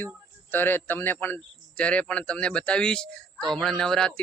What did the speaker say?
ત્યારે તમને પણ જ્યારે પણ તમને બતાવીશ. તો હમણાં નવરાત્રિ.